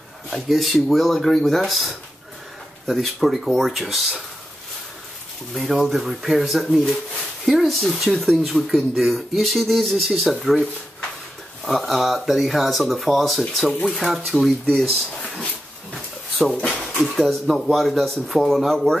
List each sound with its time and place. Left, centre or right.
0.3 s speech: centre
5.5 s speech: centre
11.6 s speech: centre
14.9 s speech: centre
16.5 s speech: left
17.0 s speech: centre